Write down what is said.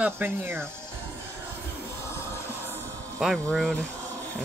Up in here. Bye, Rude.